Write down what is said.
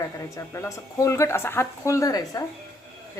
करायचा आपल्याला, असं खोलगट असा हात खोल धरायचा.